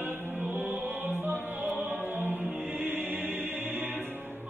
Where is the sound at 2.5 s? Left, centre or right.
Centre.